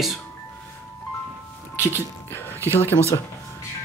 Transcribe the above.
Isso. O que ela quer mostrar?